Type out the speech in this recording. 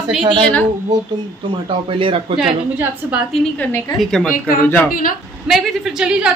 नहीं दिए ना। वो तुम हटाओ पहले, रखो, चलो। मुझे आपसे बात ही नहीं करने का। ठीक है, मत करो, जाओ। ना मैं भी फिर चली जाती।